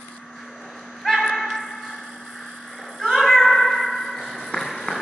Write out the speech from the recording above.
Go over.